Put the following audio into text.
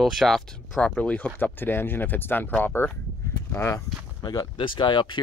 Shaft properly hooked up to the engine if it's done proper. I got this guy up here.